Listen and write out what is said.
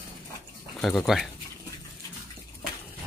快快快！